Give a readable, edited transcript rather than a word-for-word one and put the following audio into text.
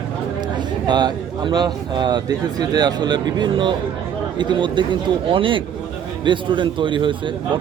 আমরা দেখেছি যে আসলে বিভিন্ন ইতিমধ্যে কিন্তু অনেক রেস্টুরেন্ট তৈরি হয়েছে।